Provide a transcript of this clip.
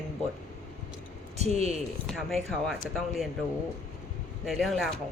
บท ที่ทำให้เขาอ่ะจะต้องเรียนรู้ ในเรื่องราวของ